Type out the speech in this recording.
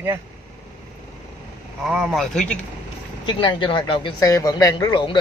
Nha. Đó, mọi thứ chức năng trên hoạt động trên xe vẫn đang rất là ổn định.